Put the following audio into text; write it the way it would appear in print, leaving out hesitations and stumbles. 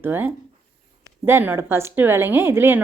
ஊற்றுவேன். இதான் என்னோடய ஃபஸ்ட்டு வேலைங்க. இதுலேயே.